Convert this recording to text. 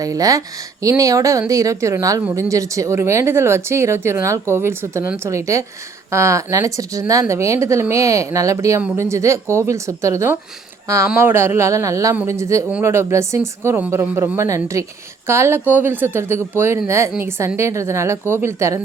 இன்னையோட வந்து 21 நாள் முடிஞ்சிருச்சு. ஒரு வேண்டுதல் வச்சு 21 நாள் கோவில் சுற்றணும்னு சொல்லிட்டு நினச்சிட்டு இருந்தேன். அந்த வேண்டுதலுமே நல்லபடியாக முடிஞ்சுது. கோவில் சுற்றுறதும் அம்மாவோட அருளால் நல்லா முடிஞ்சுது. உங்களோட பிளெஸ்ஸிங்ஸுக்கும் ரொம்ப ரொம்ப ரொம்ப நன்றி. காலைல கோவில் சுற்றுறதுக்கு போயிருந்தேன். இன்றைக்கி சண்டேன்றதுனால கோவில் திறந்து.